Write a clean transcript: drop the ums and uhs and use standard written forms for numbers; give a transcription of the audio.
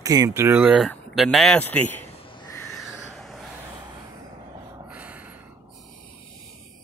Came through there. They're nasty.